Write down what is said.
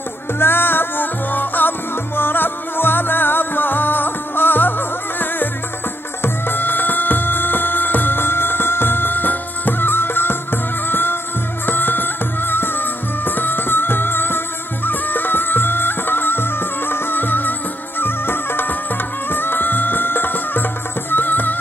لا هو بأمرك ولا بأمري.